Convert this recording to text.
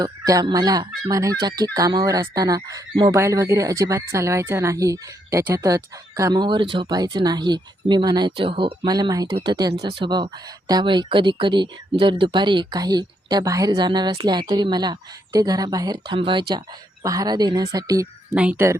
त्या मला म्हणायच्या की कामावर असताना मोबाईल वगैरे अजिबात चालवायचा नाही, त्याच्यातच कामावर झोपायचं नाही. मी म्हणायचो हो. मला माहीत होतं त्यांचा स्वभाव. त्यावेळी कधी कधी जर दुपारी काही त्या बाहेर जाणार असल्या तरी मला ते घराबाहेर थांबवायच्या पहारा देण्यासाठी, नाहीतर.